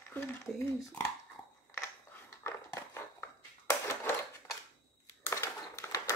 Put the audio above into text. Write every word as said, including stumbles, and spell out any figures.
Good days.